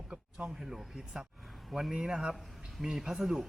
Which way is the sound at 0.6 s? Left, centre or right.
Centre.